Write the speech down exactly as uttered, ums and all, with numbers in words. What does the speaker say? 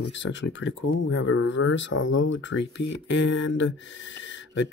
Looks actually pretty cool. We have a reverse holo, Dreepy, and a